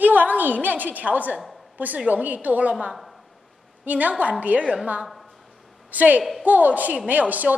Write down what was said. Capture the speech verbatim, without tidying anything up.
一往里面去调整，不是容易多了吗？你能管别人吗？所以过去没有修。